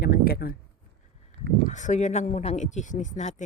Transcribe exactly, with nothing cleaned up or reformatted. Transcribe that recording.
Naman ganun. So, yun lang muna ang i-chismis natin.